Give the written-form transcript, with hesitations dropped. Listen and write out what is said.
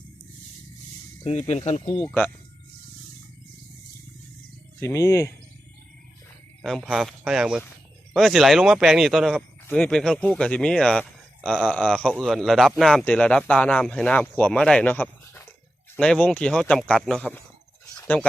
ถึงสิเป็นคันคูกะ สิมี น้ำพายางเบิ่ง มันก็สิไหลลงมาแปลงนี่ต้นนะครับ ถึงสิเป็นคันคูกะสิมี เขาเอิ้นระดับน้ำ แต่ระดับตาน้ำให้น้ำขวมมาได้เนาะครับ ในวงที่เฮาจำกัดเนาะครับ จำกัด